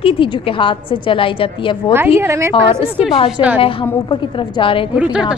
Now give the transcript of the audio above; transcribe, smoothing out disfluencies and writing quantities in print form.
की थी जो कि हाथ से चलाई जाती है वो थी। और उसके बाद जो है हम ऊपर की तरफ जा रहे थे, तो यहाँ।